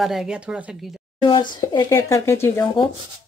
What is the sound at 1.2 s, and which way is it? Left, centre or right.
Speech, centre.